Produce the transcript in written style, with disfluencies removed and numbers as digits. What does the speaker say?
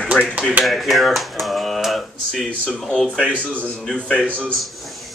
Great to be back here. See some old faces and new faces.